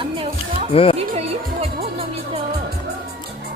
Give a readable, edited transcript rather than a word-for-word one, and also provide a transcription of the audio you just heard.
안 매웠어? 예. 이거 이쁘고 좋은 놈 있어.